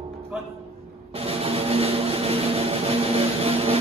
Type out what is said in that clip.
Godt.